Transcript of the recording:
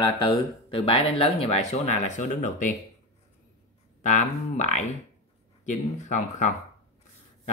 Là từ bé đến lớn như vậy, số này là số đứng đầu tiên, 87900.